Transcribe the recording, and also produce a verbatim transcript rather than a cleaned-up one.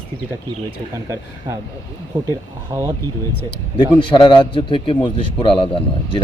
পরিস্থিতিটা কি রয়েছে ওখানকার, আহ, ভোটের হাওয়া কি রয়েছে? দেখুন, সারা রাজ্য থেকে মজলিশপুর আলাদা নয়। যে।